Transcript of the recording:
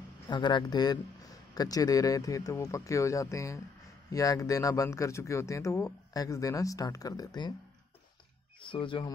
अगर एग कच्चे दे रहे थे तो वो पक्के हो जाते हैं, या एग देना बंद कर चुके होते हैं तो वो एग्स देना स्टार्ट कर देते हैं। सो जो हम।